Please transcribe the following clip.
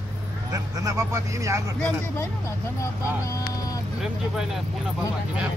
ધના બાપાથી એની આગળ. પ્રેમજીભાઈ ને પૂના બાપા.